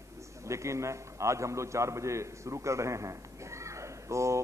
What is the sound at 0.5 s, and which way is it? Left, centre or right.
A man's voice, right.